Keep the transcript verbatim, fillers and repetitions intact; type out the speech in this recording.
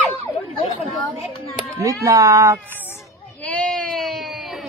Meet Nax. Yay!